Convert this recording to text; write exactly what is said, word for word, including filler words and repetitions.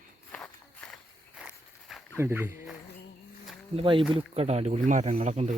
കണ്ടില്ലേ, നല്ല വൈബ് ലുക്കാട്ടോ. അടിപൊളി മരങ്ങളൊക്കെ ഉണ്ട്.